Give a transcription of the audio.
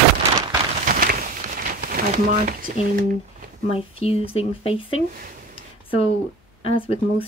I've marked in my fusing facing. So as with most